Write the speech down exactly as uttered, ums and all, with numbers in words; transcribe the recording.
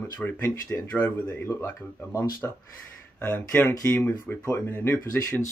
Where he pinched it and drove with it, he looked like a, a monster. Um, Kieran Keane, we've, we've put him in a new position.